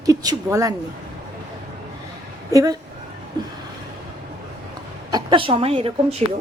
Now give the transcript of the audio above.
কিচ্ছু বলার নেই। এবার একটা সময় এরকম ছিল।